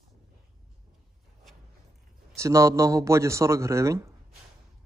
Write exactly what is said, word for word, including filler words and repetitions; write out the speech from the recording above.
Ціна одного боді сорок гривень.